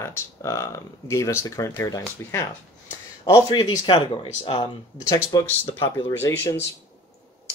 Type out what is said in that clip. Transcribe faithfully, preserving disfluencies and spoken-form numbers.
um, gave us the current paradigms we have. All three of these categories, um, the textbooks, the popularizations,